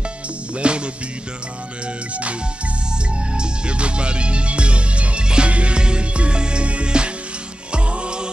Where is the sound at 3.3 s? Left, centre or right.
Right.